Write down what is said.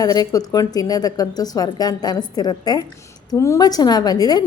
ಆದರೆ ಕುತ್ಕೊಂಡು ತಿನ್ನೋದಕ್ಕಂತೂ ಸ್ವರ್ಗ ಅಂತ ಅನಿಸ್ತಿರುತ್ತೆ. ತುಂಬ ಚೆನ್ನಾಗಿ ಬಂದಿದೆ.